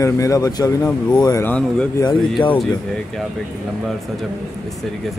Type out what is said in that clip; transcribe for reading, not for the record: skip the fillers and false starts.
मेरा बच्चा भी ना वो हैरान हो गया कि यार ये क्या हो गया है कि आप एक लंबा अरसा जब इस तरीके से।